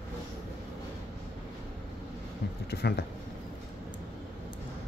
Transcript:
একটু ফ্যানটা।